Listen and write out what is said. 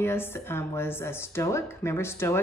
Was a Stoic. Remember, Stoic?